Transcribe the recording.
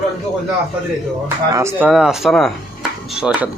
আস্তা না, আস্তা না, 6-7।